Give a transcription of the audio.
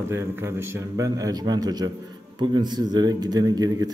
Değerli kardeşlerim, ben Ercüment Hoca. Bugün sizlere gideni geri getir.